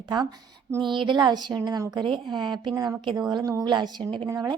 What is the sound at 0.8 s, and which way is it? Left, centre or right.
Speech, right.